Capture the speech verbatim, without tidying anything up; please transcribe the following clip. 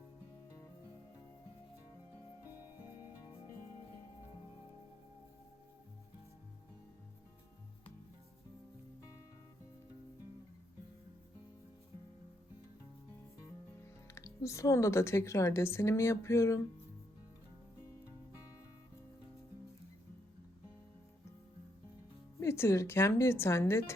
Sonda da tekrar desenimi yapıyorum. Bitirirken bir tane de